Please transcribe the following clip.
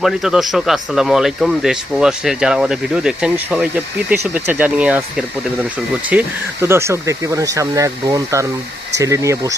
সম্মানিত দর্শক, আসসালামু আলাইকুম। দেশ প্রবাসে যারা আমাদের ভিডিও দেখছেন সবাইকে প্রীতি শুভেচ্ছা জানিয়ে আজকের প্রতিবেদন শুরু করছি। তো দর্শক, দেখতে পারেন সামনে এক বোন তার ছেলে নিয়ে বসে।